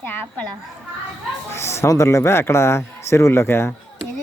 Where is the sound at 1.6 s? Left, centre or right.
Left.